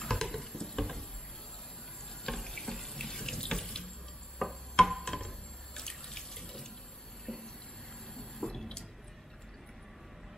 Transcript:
(no speech)